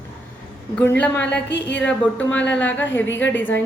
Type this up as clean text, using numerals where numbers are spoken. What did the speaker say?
గుండ్లమాలకి ఇలా బొట్టుమాల లాగా హెవీగా డిజైన్.